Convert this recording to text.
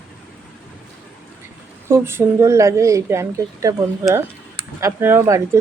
খুব সুন্দর লাগে এই প্যানকেকটা বন্ধুরা, আপনারাও বাড়িতে।